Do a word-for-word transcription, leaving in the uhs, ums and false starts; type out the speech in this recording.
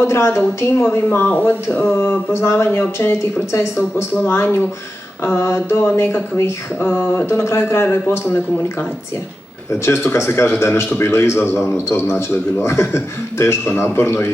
Od rada u timovima, od e, poznavanja općenitih procesa u poslovanju, e, do nekakvih, e, do na kraju krajeva i poslovne komunikacije. Često kad se kaže da je nešto bilo izazovno, to znači da je bilo teško, naporno.